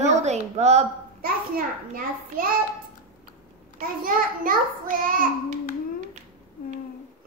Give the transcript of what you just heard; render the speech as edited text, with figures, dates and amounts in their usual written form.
Building, bub. That's not enough yet. That's not enough yet.